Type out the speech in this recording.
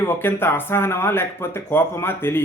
ఒకంత అసహనమా లేకపోతే కోపమా తెలియదు.